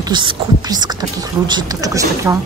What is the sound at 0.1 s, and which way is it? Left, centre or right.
Speech, centre.